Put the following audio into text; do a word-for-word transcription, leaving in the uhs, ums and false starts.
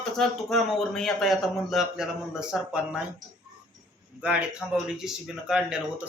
आता चालतो कामावर नाही. येता येता म्हणलं आपल्याला, म्हणलं सरपान नाही, गाडी थांबवली, जेसीबीनं काढलेलं होतं.